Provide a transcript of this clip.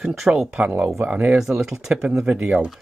Control panel over, and here's the little tip in the video.